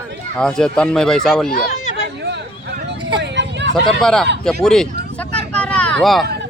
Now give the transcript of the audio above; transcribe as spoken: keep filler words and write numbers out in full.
હા છે તન્મયભાઈ સાવલિયા. શકરપારા કે પૂરી? શકરપારા. વાહ.